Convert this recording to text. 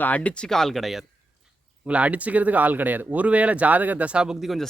அடிச்சுக்க ஆள் கிடையாது, உங்களை அடிச்சுக்கிறதுக்கு ஆள் கிடையாது. ஒருவேளை ஜாதக தசாபுக்தி கொஞ்சம்